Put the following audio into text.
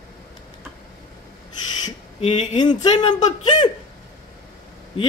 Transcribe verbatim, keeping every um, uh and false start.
Il, il ne tire même pas dessus! Il